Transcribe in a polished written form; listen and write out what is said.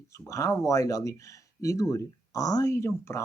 സുബ്ഹാനല്ലാഹിൽ അദീം. ഇതൊരു 1000 പ്രാവശ്യം.